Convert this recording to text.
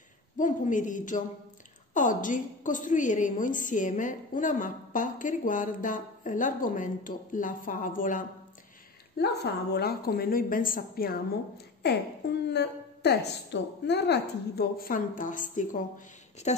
Buon pomeriggio. Oggi costruiremo insieme una mappa che riguarda l'argomento la favola. La favola, come noi ben sappiamo, è un testo narrativo fantastico. Il testo